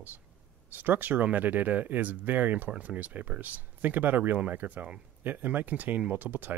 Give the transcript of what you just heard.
Structural metadata is very important for newspapers. Think about a reel of microfilm. It might contain multiple